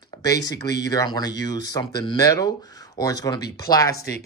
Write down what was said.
Basically, either I'm going to use something metal or it's going to be plastic.